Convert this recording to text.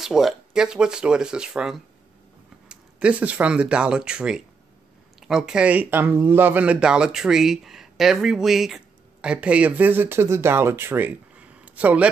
Guess what? Guess what store this is from? This is from the Dollar Tree. Okay, I'm loving the Dollar Tree. Every week I pay a visit to the Dollar Tree. So let